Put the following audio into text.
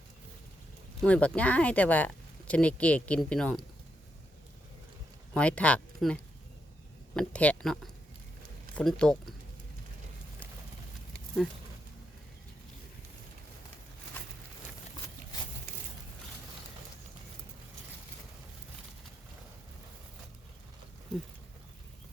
หน่วยบักง่ายแต่ว่าชนิเกกินพี่น้อง หอยทากนะ มันแทะเนาะ ฝนตก